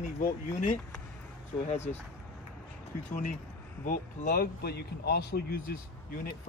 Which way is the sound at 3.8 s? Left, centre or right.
Left.